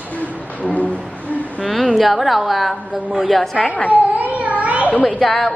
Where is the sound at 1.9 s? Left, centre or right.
Centre.